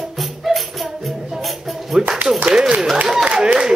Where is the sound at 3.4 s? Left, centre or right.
Right.